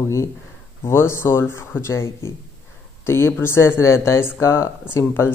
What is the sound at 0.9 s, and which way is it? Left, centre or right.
Speech, left.